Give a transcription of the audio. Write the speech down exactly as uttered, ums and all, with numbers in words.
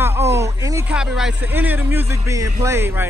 Own any copyrights to any of the music being played right.